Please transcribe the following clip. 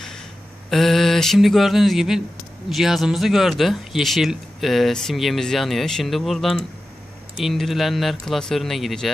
Şimdi gördüğünüz gibi cihazımızı gördü. Yeşil simgemiz yanıyor. Şimdi buradan indirilenler klasörüne gideceğiz.